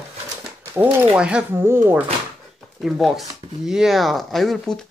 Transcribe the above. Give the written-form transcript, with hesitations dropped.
Oh, I have more in box. Yeah, I will put.